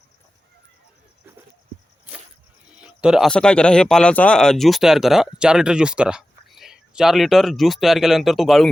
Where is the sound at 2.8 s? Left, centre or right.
Centre.